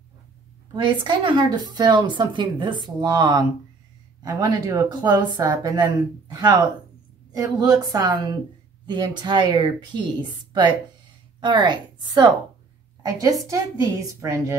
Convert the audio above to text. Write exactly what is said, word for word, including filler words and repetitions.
Boy, it's kind of hard to film something this long. I want to do a close-up and then how it looks on the entire piece. But all right, so I just did these fringes.